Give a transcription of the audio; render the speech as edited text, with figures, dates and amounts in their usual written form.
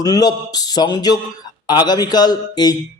দুর্লভ সংযোগ আগামীকাল এই।